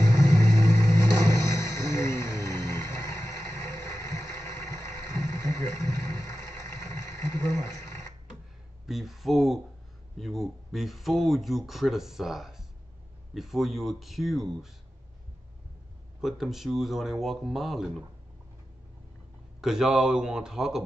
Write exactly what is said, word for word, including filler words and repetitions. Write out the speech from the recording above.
Mm. Thank you. Thank you very much. Before you, before you criticize, before you accuse, put them shoes on and walk a mile in them. 'Cause y'all always wanna talk about.